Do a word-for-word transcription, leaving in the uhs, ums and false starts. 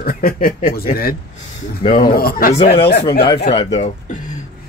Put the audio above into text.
Was it Ed? No, it was someone else from Dive Tribe though.